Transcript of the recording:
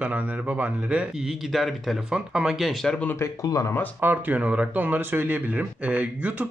Anneannelere, babaannelere iyi gider bir telefon. Ama gençler bunu pek kullanamaz. Artı yön olarak da onları söyleyebilirim. YouTube